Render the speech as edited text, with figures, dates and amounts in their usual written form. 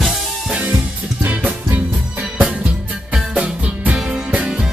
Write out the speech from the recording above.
(no speech)